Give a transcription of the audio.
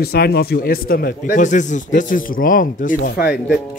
Sign off your estimate because this is wrong. This one. It's fine. That.